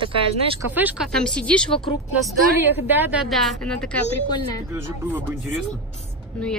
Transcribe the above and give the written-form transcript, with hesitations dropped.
Такая, знаешь, кафешка. Там сидишь вокруг на стульях. Да-да-да. Она такая прикольная. Так это же было бы интересно. Ну, я